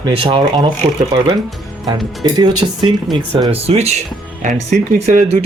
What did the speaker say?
আপনি shower on of করতে পারবেন। অ্যান্ড এটি হচ্ছে সিঙ্ক মিক্সারের switch. And sync মিক্সারের দুইটি